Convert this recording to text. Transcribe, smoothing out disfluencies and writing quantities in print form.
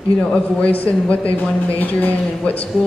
A voice in what they want to major in and what school.